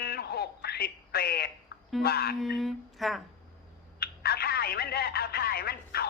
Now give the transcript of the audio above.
68 บาท ค่ะ เอาถ่ายมันเด้อ เอาถ่ายมัน